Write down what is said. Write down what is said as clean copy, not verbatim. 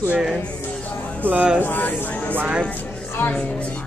Square plus y.